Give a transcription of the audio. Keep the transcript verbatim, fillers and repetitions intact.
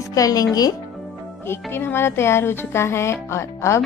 कर लेंगे। Cake tin हमारा तैयार हो चुका है और अब।